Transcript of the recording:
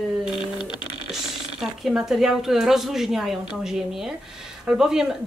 Takie materiały, które rozluźniają tą ziemię, albowiem